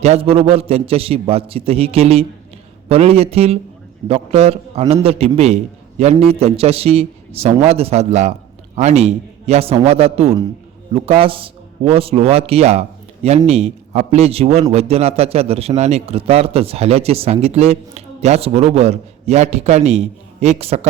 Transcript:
त्याचबरोबर त्यांच्याशी बातचीतही केली. परळी येथील डॉक्टर आनंद टिंबे यांनी त्यांच्याशी संवाद साधला आणि या संवादातून लुकास व स्लोव्हाकिया यांनी आपले जीवन वैद्यनाथाच्या दर्शनाने कृतार्थ झाल्याचे सांगितले. त्याचबरोबर या ठिकाणी एक सकारात्मक.